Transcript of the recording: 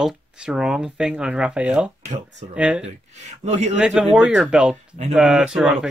Sarong thing on Raphael. Belt sarong thing. No, he like the warrior belt. I know, sarong thing.